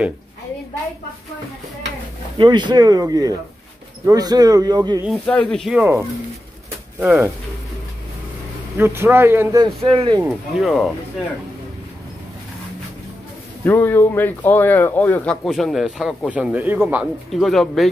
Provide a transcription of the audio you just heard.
I will buy popcorn na, sir. 여기 있어요, 여기. 여기 있어요, 여기 inside here. 예. You try and then selling here. Yes, sir. You make, 예, 예, 갖고 오셨네. 사 갖고 오셨네. 이거 저 make.